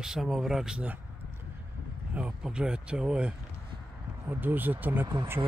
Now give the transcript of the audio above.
Samo vrag zna. Evo, pogledajte, ovo je oduzeto nekom čoveku.